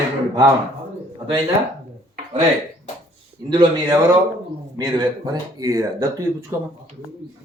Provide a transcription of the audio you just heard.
భావన అర్థమైందా? ఒరే, ఇందులో మీరెవరో మీరు ఒరే, ఈ దత్తు పుచ్చుకోమా.